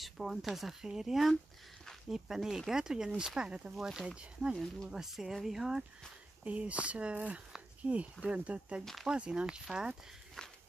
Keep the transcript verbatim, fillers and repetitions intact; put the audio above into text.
És pont az a férjem éppen éget, ugyanis pár hete volt egy nagyon durva szélvihar, és kidöntött egy bazi nagy fát.